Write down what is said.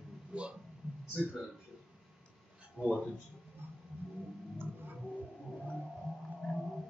Вот. Цифры напиши. Вот.